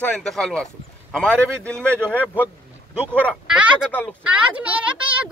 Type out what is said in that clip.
इंतकाल हुआ। हमारे भी दिल में जो है बहुत दुख हो रहा बच्चे के ताल्लुक से। आज मेरे पे ये।